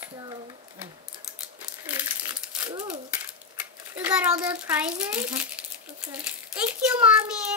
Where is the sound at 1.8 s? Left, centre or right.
Centre.